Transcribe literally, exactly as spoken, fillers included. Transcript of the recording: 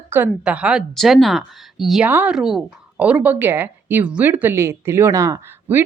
ತಕ್ಕಂತಹ ಜನ ಯಾರು, ಅವ್ರ ಬಗ್ಗೆ ಈ ವಿಡಿಯೋದಲ್ಲಿ ತಿಳಿಯೋಣ.